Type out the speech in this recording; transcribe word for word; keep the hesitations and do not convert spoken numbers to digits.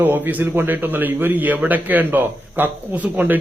ഓഫീസിൽ കൊണ്ടുപോയിട്ടൊന്നുമല്ല. ഇവർ എവിടൊക്കെ ഉണ്ടോ, കക്കൂസ് കൊണ്ടുപോയിട്ട്.